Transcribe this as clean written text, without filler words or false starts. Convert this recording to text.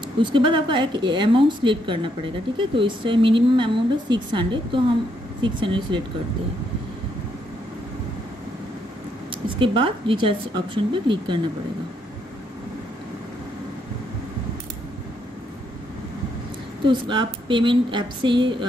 उसके बाद आपका एक अमाउंट सिलेक्ट करना पड़ेगा, ठीक है। तो इससे मिनिमम अमाउंट है 600, तो हम 600 सिलेक्ट करते हैं। इसके बाद रिचार्ज ऑप्शन पे क्लिक करना पड़ेगा। तो आप पेमेंट ऐप से ये